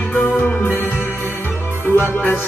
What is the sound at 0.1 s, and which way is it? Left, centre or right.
Music, left.